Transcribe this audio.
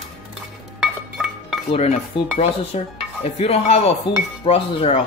Put it in a food processor. If you don't have a food processor at